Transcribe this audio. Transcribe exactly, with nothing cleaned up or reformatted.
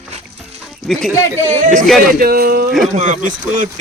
Biscuit. Biscuit.